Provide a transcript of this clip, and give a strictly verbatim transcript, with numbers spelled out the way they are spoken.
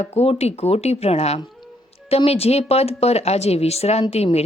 કોટી કોટી પ્રણામ. તમે જે પદ પર આજે વિશ્રાંતિ મેળવી.